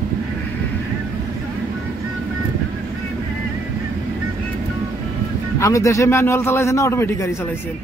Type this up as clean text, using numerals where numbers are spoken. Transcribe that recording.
আপনি দেশে ম্যানুয়াল চালাইছেন না অটোমেটিক গাড়ি চালাইছেন?